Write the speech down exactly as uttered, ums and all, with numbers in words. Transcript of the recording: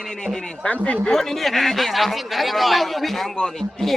นี่นี่นี่ สามสิ้น นี่นี่ นี่ สามสิ้นกันเรียบร้อย หางบ่อนี่